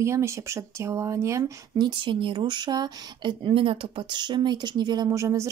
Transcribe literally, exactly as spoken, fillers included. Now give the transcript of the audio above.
Się przed działaniem, nic się nie rusza, my na to patrzymy i też niewiele możemy zrobić.